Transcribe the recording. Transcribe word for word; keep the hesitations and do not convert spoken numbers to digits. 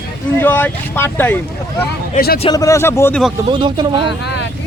Enjoy part time. এসব ছেলেপেলেরা সব বৌদি ভক্ত, বৌদি ভক্ত না ভাই?